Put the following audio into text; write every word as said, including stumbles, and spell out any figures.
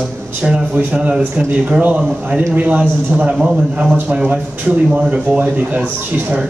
Sure enough, we found out it's going to be a girl, and I didn't realize until that moment how much my wife truly wanted a boy, because she started.